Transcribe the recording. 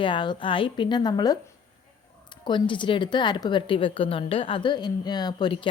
ആയി. പിന്നെ നമ്മൾ കൊഞ്ചിച്ചിരി എടുത്ത് അരപ്പ് പുരട്ടി വെക്കുന്നുണ്ട്. അത് പൊരിക്കാൻ.